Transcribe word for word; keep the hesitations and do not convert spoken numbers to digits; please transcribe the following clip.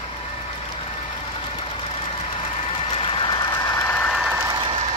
(no speech)